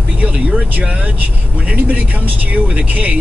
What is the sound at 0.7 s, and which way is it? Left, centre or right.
Speech, right.